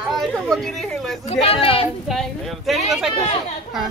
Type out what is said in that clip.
All right, come on, get in here, Leslie. Come on, Leslie. Danny, gonna take this. Huh?